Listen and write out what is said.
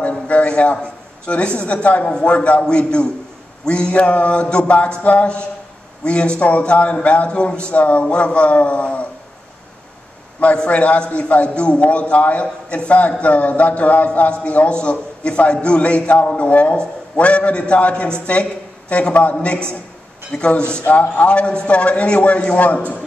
And very happy. So this is the type of work that we do. We do backsplash. We install tile in bathrooms. One of my friend asked me if I do wall tile. In fact, Dr. Ralph asked me also if I do lay tile on the walls. Wherever the tile can stick, think about Nicson, because I'll install it anywhere you want to.